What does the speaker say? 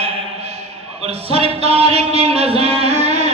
और सरकार की नजर।